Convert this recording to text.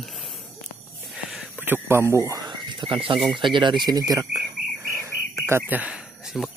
Pucuk bambu. Kita akan sangkong saja dari sini, jarak dekat ya. Simak.